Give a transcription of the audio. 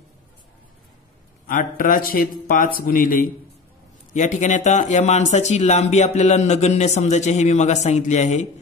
18/5 गुणिले या ठिकाणी आता या माणसाची लांबी आपल्याला नगण्य समजायची हे मी मगाशी सांगितली आहे.